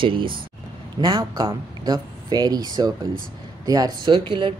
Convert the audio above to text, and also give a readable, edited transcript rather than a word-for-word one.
Now come the fairy circles. They are circular.